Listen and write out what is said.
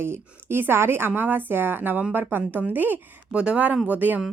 ఈసారి అమావాస్య నవంబర్ 19 బుధవారం ఉదయం.